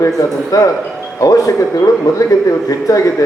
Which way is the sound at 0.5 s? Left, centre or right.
Left.